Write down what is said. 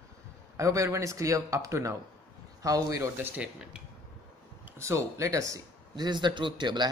I hope everyone is clear up to now how we wrote the statement. So let us see. This is the truth table. I